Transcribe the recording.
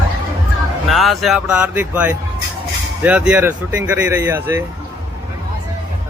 અને આ છે આપણા હાર્દિકભાઈ, જે અત્યારે શૂટિંગ કરી રહ્યા છે.